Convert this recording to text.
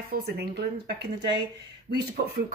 In England back in the day, we used to put fruit.